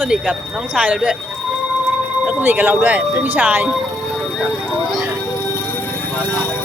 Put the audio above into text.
สนิทกับน้องชายเราด้วย แล้วก็สนิทกับเราด้วยลูกผู้ชาย